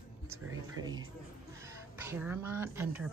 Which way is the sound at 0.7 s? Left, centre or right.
Centre.